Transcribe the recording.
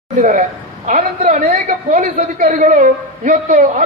ಆನಂತರ ಅನೇಕ ಪೊಲೀಸ್ ಅಧಿಕಾರಿಗಳು ಇವತ್ತು.